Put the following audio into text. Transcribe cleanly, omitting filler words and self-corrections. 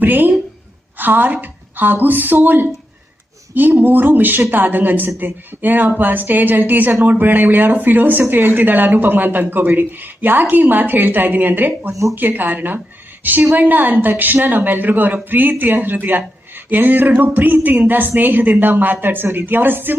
Brain, heart ಹಾಗೂ ಸೋಲ್, ಈ ಮೂರು ಮಿಶ್ರಿತ ಆದಂಗೆ ಅನ್ಸುತ್ತೆ. ಏನಪ್ಪ, ಸ್ಟೇಜಲ್ಲಿ ಟೀಸರ್ ನೋಡ್ಬಿಡೋಣ, ಇವಳು ಯಾರೋ ಫಿಲೋಸಫಿ ಹೇಳ್ತಿದ್ದಾಳೆ ಅನುಪಮ ಅಂತ ಅನ್ಕೋಬೇಡಿ. ಯಾಕೆ ಈ ಮಾತು ಹೇಳ್ತಾ ಇದ್ದೀನಿ ಅಂದ್ರೆ ಒಂದು ಮುಖ್ಯ ಕಾರಣ, ಶಿವಣ್ಣ ಅಂದ ತಕ್ಷಣ ನಮ್ಮೆಲ್ರಿಗೂ ಅವರ ಪ್ರೀತಿಯ ಹೃದಯ, ಎಲ್ರನ್ನೂ ಪ್ರೀತಿಯಿಂದ ಸ್ನೇಹದಿಂದ ಮಾತಾಡ್ಸೋ ರೀತಿ, ಅವರ.